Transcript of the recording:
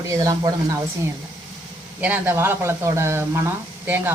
இதெல்லாம் போடணும்னு அவசியம் இல்லை. ஏன்னா அந்த வாழைப்பழத்தோட மணம், தேங்காய்.